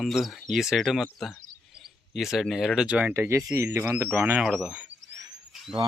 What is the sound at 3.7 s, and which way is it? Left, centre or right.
Speech, right.